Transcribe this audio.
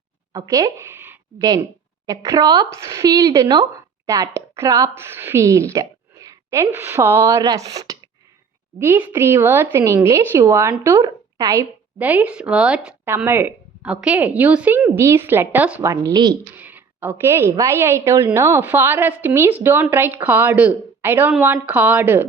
Okay. Then the crops field, no, that crops field. Then forest. These three words in English, you want to type these words Tamil. Okay, using these letters only. Okay, why I told no, forest means don't write kadu. I don't want kadu.